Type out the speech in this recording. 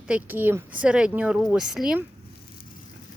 Такі середньорослі.